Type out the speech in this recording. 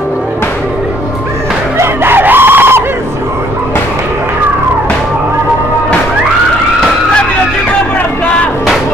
¡Rápido, chicos, por acá!